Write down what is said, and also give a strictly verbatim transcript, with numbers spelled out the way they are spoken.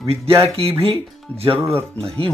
विद्या की भी जरूरत नहीं।